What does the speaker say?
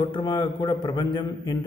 தோற்றமாக கூட பிரபஞ்சம் என்று.